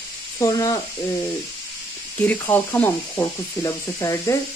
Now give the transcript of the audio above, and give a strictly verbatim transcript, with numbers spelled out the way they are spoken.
Sonra e, geri kalkamam korkusuyla bu sefer de.